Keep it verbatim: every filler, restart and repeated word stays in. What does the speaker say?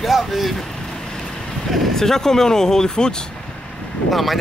Gravei, viu? Você já comeu no Whole Foods? Não, mas